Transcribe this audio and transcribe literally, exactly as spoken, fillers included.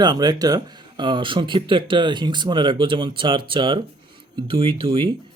আমরা একটা আহ, সংক্ষিপ্ত একটা হিংস মনে রাখবো, যেমন চার চার দুই দুই।